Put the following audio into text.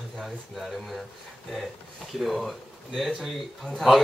하겠습니다. 랩모양. 네. 기대해요. 네, 저희 방탄.